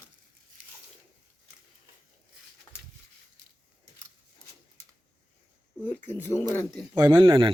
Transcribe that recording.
อืดขึ้นสูงบ่นั่นติ ปล่อยมันอันนั้น